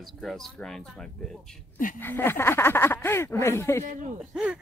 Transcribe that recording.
Grouse grinds my bitch.